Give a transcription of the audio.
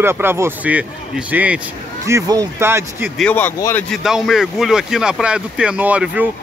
Para você. E, gente, que vontade que deu agora de dar um mergulho aqui na Praia do Tenório, viu?